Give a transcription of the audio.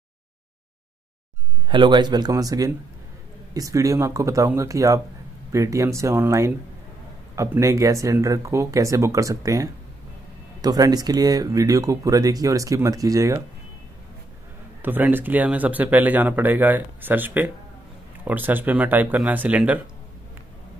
Hello guys, welcome once again. इस video में आपको बताऊंगा कि आप पेटीएम से ऑनलाइन अपने गैस सिलेंडर को कैसे बुक कर सकते हैं। तो फ्रेंड, इसके लिए वीडियो को पूरा देखिए और स्किप मत कीजिएगा। तो फ्रेंड, इसके लिए हमें सबसे पहले जाना पड़ेगा सर्च पे, और सर्च पे हमें टाइप करना है सिलेंडर।